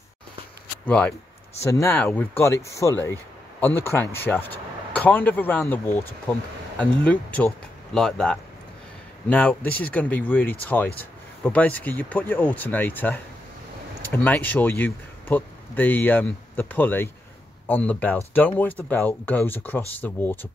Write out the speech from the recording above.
Right, so now we've got it fully on the crankshaft, kind of around the water pump and looped up like that. Now this is going to be really tight, but basically you put your alternator and make sure you put the pulley on the belt. Don't worry if the belt goes across the water